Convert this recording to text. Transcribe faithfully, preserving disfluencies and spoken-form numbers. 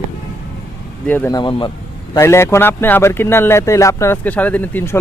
দিয়ে দেন আমার মাল। তাইলে এখন আপনি আবার কিনে আনলে তাইলে আপনার আজকে সারাদিনে তিনশো।